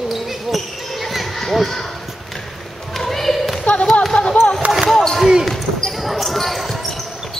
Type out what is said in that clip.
Stop the ball, stop the ball, stop the ball.